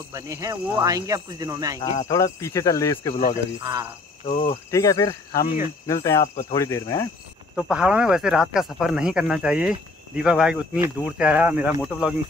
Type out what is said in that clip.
बने हैं, वो आएंगे अब कुछ दिनों में आएंगे। हाँ, थोड़ा पीछे चल रही है इसके ब्लॉग अभी। हाँ। तो ठीक है, फिर हम मिलते हैं आपको थोड़ी देर में। तो पहाड़ों में वैसे रात का सफ़र नहीं करना चाहिए। दीपक भाई उतनी दूर से आया, मेरा मोटो ब्लॉगिंग।